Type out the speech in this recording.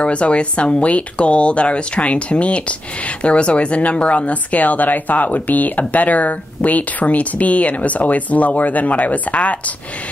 There was always some weight goal that I was trying to meet. There was always a number on the scale that I thought would be a better weight for me to be, and it was always lower than what I was at.